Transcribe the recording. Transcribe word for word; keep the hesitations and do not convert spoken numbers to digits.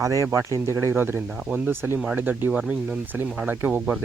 ಅದೇ ಬಾಟ್ಲಿ ಹಿಂದೆಗಡೆ ಇರೋದ್ರಿಂದ ಒಂದು ಸಲ ಮಾಡಿದ ಡಿವಾರ್ಮಿಂಗ್ ಇನ್ನೊಂದು ಸಲ ಮಾಡೋಕ್ಕೆ ಹೋಗ್ಬಾರ್ದು.